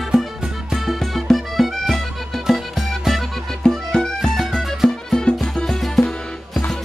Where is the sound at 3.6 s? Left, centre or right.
Centre.